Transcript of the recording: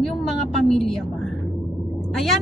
Yung mga pamilya ba. Ayan.